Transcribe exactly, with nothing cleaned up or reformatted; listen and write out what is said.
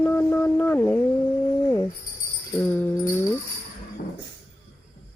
นอนนอนนอนเออ อืม